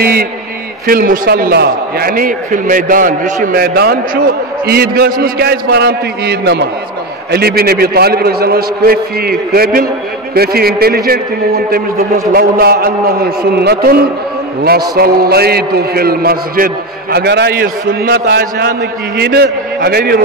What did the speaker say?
فی المصلی، یعنی فی المیدان، یُس یہِ میدان چھُ عیٖد گاہس منٛز کیازِ پران تُہۍ عیٖد نماز؟ علی بن ابی طالب رضی اللہ عنہ ٲسۍ کٲفی قٲبِل، کٲفی انٹیلیجنٹ۔ تِمو ووٚن تٔمِس، دوٚپنس، لولا انہ سنة لصلیت فی المسجد، اگر یہِ سُنت آسہِ ہا نہٕ کِہیٖنۍ نہٕ، اگر یہِ۔